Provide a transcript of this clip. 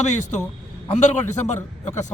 హామీ ఇస్తూ అందరూ కూడా డిసెంబర్ యొక్క.